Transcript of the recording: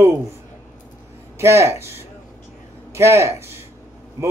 Move. Cash. Cash.